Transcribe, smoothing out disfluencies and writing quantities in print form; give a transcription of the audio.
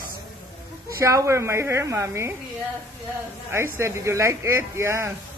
Shower my hair, mommy. Yes. I said, did you like it? Yeah.